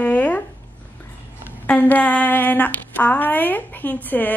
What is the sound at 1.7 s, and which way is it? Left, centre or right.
Speech, left.